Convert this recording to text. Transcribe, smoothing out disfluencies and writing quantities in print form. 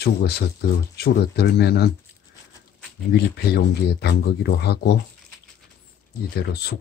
죽어서 더 줄어들면은 밀폐 용기에 담그기로 하고 이대로.